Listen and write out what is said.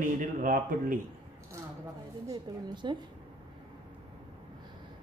Needle rapidly. ആ, അത് പറഞ്ഞു. സൈലന്റ് കേട്ടോ പൊന്നൂസേ.